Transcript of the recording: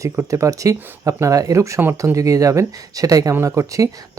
করতে পারছি। আপনারা এরূপ সমর্থন জুগিয়ে যাবেন সেটাই কামনা করছি।